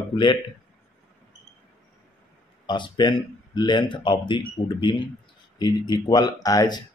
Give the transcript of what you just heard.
Calculate a span length of the wood beam is equal as.